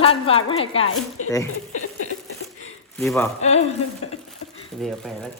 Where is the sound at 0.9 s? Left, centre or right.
Left.